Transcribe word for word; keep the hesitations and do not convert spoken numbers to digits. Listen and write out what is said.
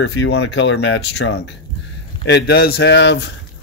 If you want a color match trunk. It does have